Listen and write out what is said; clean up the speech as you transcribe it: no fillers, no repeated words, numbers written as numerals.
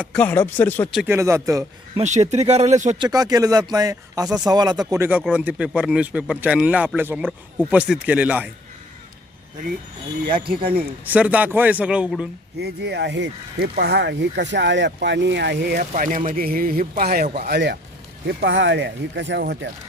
अख्खं हडपसर स्वच्छ केलं जातं, मग क्षेत्रीय कार्यालय स्वच्छ का केलं जात नाही, असा सवाल आता कोरेगाव क्रांती paper news paper चॅनलने आपल्यासमोर उपस्थित केलेला आहे. तरी या ठिकाणी सर, दाखवा हे सगळं उघडून. हे जे आहेत हे पहा, हे कशा आळ्या पाणी आहे या पाण्यामध्ये, हे हे पहा, हे का आळ्या, हे पहा आळ्या, हे कशा होत्या.